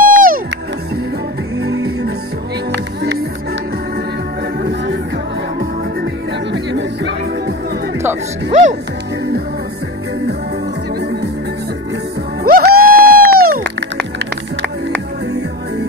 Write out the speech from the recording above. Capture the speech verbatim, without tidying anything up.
To. Woo! Woohoo!